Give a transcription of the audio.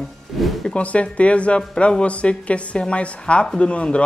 E com certeza, para você que quer ser mais rápido no Android,